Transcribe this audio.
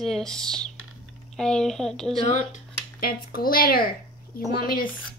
This. I don't. That's glitter. You want me to?